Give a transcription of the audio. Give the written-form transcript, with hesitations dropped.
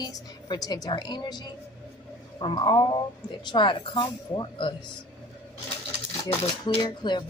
Protect our energy from all that try to come for us. Give a clear, clear.